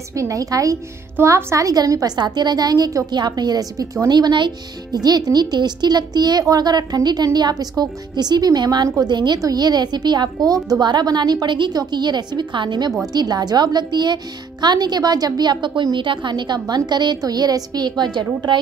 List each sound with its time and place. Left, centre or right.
0.1 s a woman's voice: right
2.1 s speech: right
3.1 s speech: right
4.1 s a woman's voice: right
4.9 s a woman's voice: right
9.0 s a woman's voice: right
9.4 s a woman's voice: right
13.1 s a woman's voice: right